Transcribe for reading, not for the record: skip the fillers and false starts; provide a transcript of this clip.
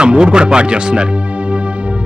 నా మూడ్ కూడా పాడు చేస్తున్నారు.